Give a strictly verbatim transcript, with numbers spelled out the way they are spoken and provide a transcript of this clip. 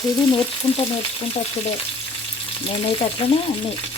ఇది నేర్చుకుంటా నేర్చుకుంటా వచ్చుడే. నేనైతే అట్లనే అన్నీ.